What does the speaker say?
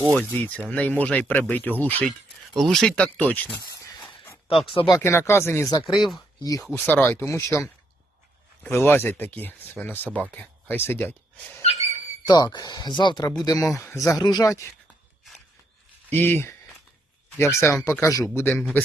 Ось, дивіться, в неї можна і прибити, оглушить. Оглушить так точно. Так, собаки наказані, закрив їх у сарай, тому що вилазять такі свинособаки. Хай сидять. Так, завтра будемо загружати. І я все вам покажу. Будемо.